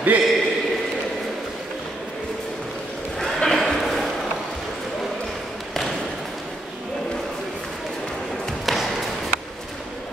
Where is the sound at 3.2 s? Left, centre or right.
Centre.